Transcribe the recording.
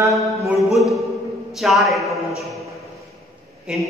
મૂળભૂત ચાર એકમો છે.